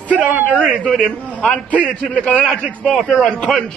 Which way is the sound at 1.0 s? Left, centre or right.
Left.